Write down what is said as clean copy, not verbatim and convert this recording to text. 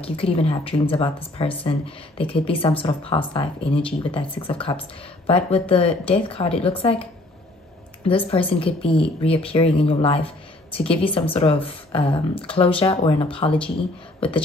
You could even have dreams about this person. There could be some sort of past life energy with that Six of Cups. But with the Death card, it looks like this person could be reappearing in your life to give you some sort of closure or an apology with the